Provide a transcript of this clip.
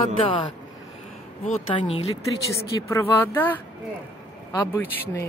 Да. Вот они, электрические провода обычные.